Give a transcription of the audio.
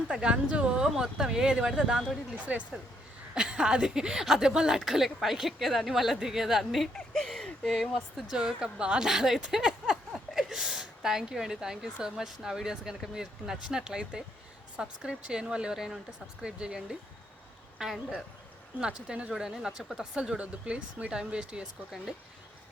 గంజు మొత్తం ఏది పడితే దాంతో ఇట్లా ఇసిరేస్తుంది. అది ఆ దెబ్బలు తట్టుకోలేక పైకి ఎక్కేదాన్ని, మళ్ళీ దిగేదాన్ని. ఏ మస్తు జోక్ అబ్బా నాదైతే. Thank you అండి, thank you so much. నా వీడియోస్ కనుక మీరు నచ్చినట్లయితే సబ్స్క్రైబ్ చేయని వాళ్ళు ఎవరైనా ఉంటే సబ్స్క్రైబ్ చేయండి. అండ్ నచ్చితేనే చూడండి, నచ్చకపోతే అస్సలు చూడొద్దు please, me time waste చేసుకోకండి.